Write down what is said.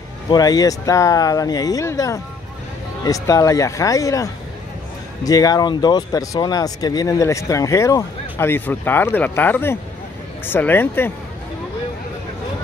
Por ahí está Dania Hilda, está la Yajaira. Llegaron dos personas que vienen del extranjero a disfrutar de la tarde. Excelente.